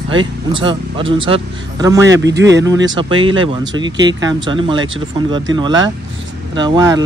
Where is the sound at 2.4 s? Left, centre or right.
Right.